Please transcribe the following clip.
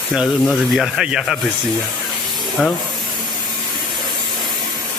Ya nasıl bir yara yaratırsın ya. Ha?